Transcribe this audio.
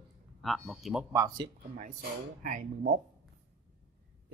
Đó, 1,1 triệu bao ship con máy số 21.